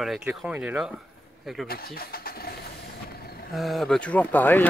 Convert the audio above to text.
Voilà, avec l'écran il est là, avec l'objectif. Bah, toujours pareil,